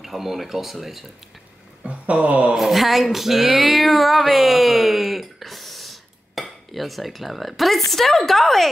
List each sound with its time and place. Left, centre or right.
0.0 s speech: centre
1.8 s a sound: right
2.5 s speech: centre